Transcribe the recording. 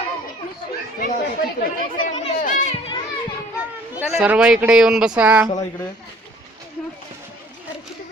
सर्व इकडे येऊन बसा. चला इकडे.